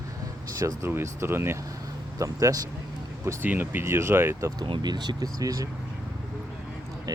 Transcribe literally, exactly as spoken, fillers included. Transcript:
Ще з другої сторони там теж постійно під'їжджають автомобільчики свіжі.